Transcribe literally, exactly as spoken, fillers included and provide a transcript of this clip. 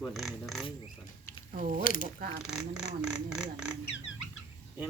กวนเองเลยเด้อเฮ้ยว่าซั่น โอ้ยบอกกล้าไปมันนอนอยู่ในเรือนมัน เอง